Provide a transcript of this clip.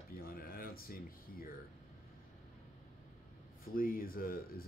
Be on it. I don't see him here. Flea is a